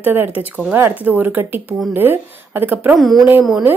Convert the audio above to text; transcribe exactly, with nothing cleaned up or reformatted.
எடுத்து வச்சுக்கோங்க. அடுத்தது ஒரு கட்டி பூண்டு, அதுக்கப்புறம் மூணே மூணு.